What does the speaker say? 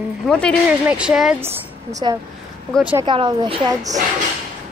What they do here is make sheds, and so we'll go check out all the sheds.